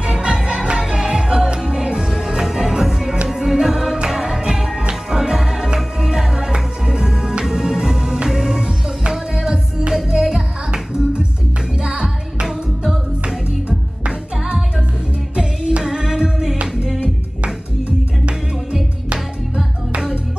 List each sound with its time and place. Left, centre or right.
0.1 s music: right
13.7 s music: right
15.8 s music: right